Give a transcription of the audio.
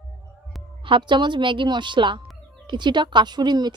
Half চামচ Maggi মশলা, কিছুটা কাসুরি মেথি।